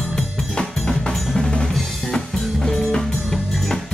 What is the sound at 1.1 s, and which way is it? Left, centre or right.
Percussion, centre.